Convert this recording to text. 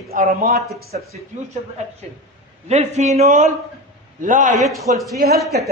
Aromatic substitution reaction للفينول لا يدخل فيها ال catalyst.